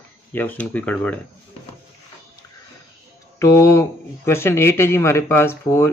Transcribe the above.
या उसमें कोई गड़बड़ है। तो क्वेश्चन 8 है जी हमारे पास, 4।